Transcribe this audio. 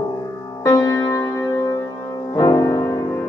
(no speech)